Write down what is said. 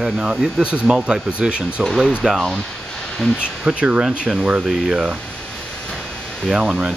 Now this is multi-position, so it lays down, and put your wrench in where the Allen wrench.